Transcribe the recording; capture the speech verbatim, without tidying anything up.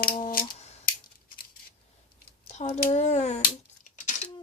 다른.